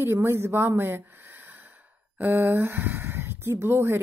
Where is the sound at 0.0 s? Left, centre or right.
Right.